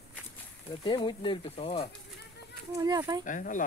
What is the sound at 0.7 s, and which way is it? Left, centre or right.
Speech, centre.